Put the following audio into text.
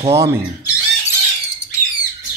Comem.